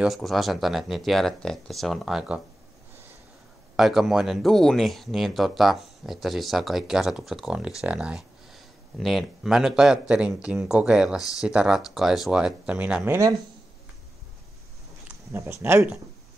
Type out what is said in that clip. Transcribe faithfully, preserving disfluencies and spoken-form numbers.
Joskus asentaneet, niin tiedätte, että se on aika aikamoinen duuni, niin tota, että siis saa kaikki asetukset kondikseen ja näin. Niin mä nyt ajattelinkin kokeilla sitä ratkaisua, että minä menen. Minäpäs näytän.